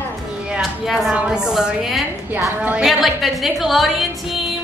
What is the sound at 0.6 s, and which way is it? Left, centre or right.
Speech, centre.